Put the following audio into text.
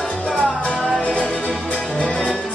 Fly.